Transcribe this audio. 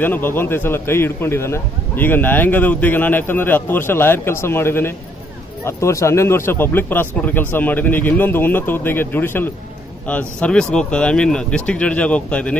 ಏನೋ ಭಗವಂತ ಈ ಸಲ ಕೈ ಹಿಡ್ಕೊಂಡಿದ್ದಾನೆ. ಈಗ ನ್ಯಾಯಾಂಗದ ಹುದ್ದೆಗೆ ನಾನು ಯಾಕಂದ್ರೆ 10 ವರ್ಷ ಲಾಯರ್ ಕೆಲಸ ಮಾಡಿದ್ದೀನಿ, 10 ವರ್ಷ 11 ವರ್ಷ ಪಬ್ಲಿಕ್ ಪ್ರಾಸಿಕ್ಯೂಟರ್ ಕೆಲಸ ಮಾಡಿದ್ದೀನಿ. ಈಗ ಇನ್ನೊಂದು ಉನ್ನತ ಹುದ್ದೆಗೆ ಜುಡಿಷಿಯಲ್ ಸರ್ವಿಸ್ಗೆ ಹೋಗ್ತಾ ಇದೆ, I mean district judge ಆಗಿ ಹೋಗ್ತಾ ಇದ್ದೀನಿ.